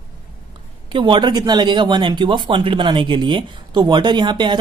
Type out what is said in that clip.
कि वाटर कितना लगेगा 1 m³ of concrete बनाने के लिए। तो वाटर यहाँ पे आया था।